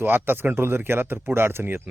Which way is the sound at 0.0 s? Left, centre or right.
Right.